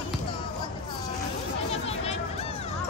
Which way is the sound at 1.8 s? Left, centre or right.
Centre.